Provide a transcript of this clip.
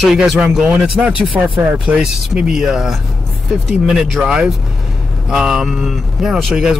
Show you guys where I'm going. It's not too far from our place. It's maybe a 15-minute drive. Yeah, I'll show you guys.